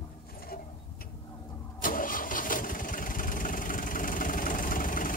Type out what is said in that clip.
(no speech)